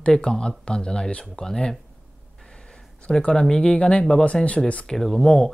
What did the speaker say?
定感あったんじゃないでしょうかね。それから右がね、馬場選手ですけれども、